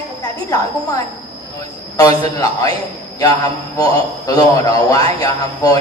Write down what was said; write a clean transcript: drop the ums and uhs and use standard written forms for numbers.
Cũng đã biết lỗi của mình. Tôi xin lỗi do hâm vô, tụi tôi hồ đồ quá, do hâm vô.